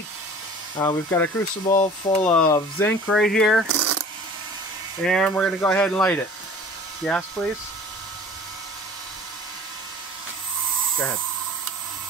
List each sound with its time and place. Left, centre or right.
0.7 s speech: centre
3.6 s coin: right
5.0 s speech: centre